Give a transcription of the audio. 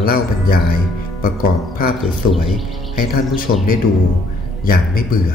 เล่าบรรยายประกอบภาพสวยๆให้ท่านผู้ชมได้ดูอย่างไม่เบื่อ